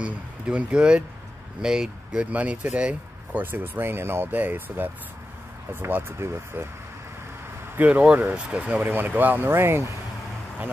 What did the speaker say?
Doing good. Made good money today. Of course, it was raining all day, so that has a lot to do with the good orders because nobody wanted to go out in the rain. I know.